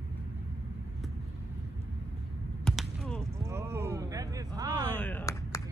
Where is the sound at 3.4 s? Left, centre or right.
Centre.